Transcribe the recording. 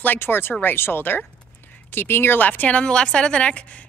Leg towards her right shoulder, keeping your left hand on the left side of the neck.